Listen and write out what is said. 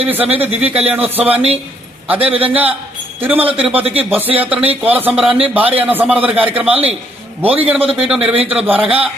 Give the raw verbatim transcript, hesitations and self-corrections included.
సమేత దివ్య కళ్యాణోత్సవాన్ని, అదేవిధంగా తిరుమల తిరుపతికి బస్సు యాత్రని, కోల సంబరాన్ని, భారీ అన్న సమారాధన కార్యక్రమాల్ని భోగి గణపతి పీఠం నిర్వహించడం ద్వారాగా.